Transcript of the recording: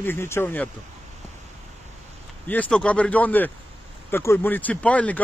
Них ничего нету. Есть только определенный такой муниципальный.